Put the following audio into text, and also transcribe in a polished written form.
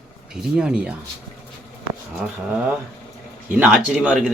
பிரியாணியா? ஆஹா, என்ன ஆச்சரியமாக இருக்குது.